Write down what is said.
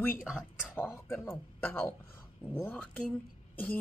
We are talking about walking